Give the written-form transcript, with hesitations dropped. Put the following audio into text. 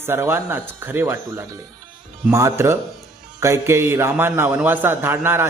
सर्वांनाच खरे वाटू लागले. मात्र कैकेयी रामांना वनवासात धाडणार.